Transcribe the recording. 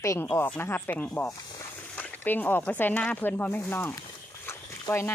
เป่งออกนะคะ เป่งบอก เป่งออกไปใส่หน้าเพิ่นพ่อแม่พี่น้อง ปล่อย